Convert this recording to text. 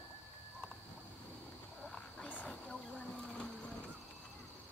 I see a doe running in the woods.